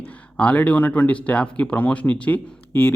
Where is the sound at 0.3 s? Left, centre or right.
Centre.